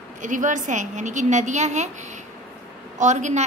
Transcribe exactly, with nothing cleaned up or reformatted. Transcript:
Reverse हैं यानी कि नदियां हैं, ऑर्गेनाइज।